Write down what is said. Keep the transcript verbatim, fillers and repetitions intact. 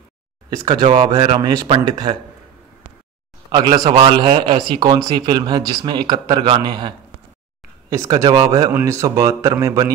इसका जवाब है रमेश पंडित है। अगला सवाल है, ऐसी कौन सी फिल्म है जिसमें इकहत्तर गाने हैं? इसका जवाब है उन्नीस सौ बहत्तर में बनी।